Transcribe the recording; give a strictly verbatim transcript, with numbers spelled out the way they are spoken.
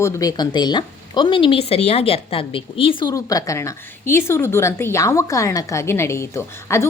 ಓದಬೇಕಂತ ಇಲ್ಲ, ಒಮ್ಮೆ ನಿಮಗೆ ಸರಿಯಾಗಿ ಅರ್ಥ ಆಗಬೇಕು. ಈಸೂರು ಪ್ರಕರಣ, ಈಸೂರು ದುರಂತ ಯಾವ ಕಾರಣಕ್ಕಾಗಿ ನಡೆಯಿತು ಅದು.